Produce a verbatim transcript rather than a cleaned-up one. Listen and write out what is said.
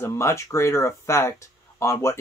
A much greater effect on what